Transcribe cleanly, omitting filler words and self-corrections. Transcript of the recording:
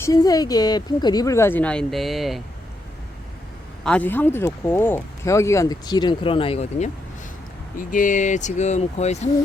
흰색의 핑크 립을 가진 아이인데 아주 향도 좋고 개화기간도 길은 그런 아이거든요. 이게 지금 거의 3,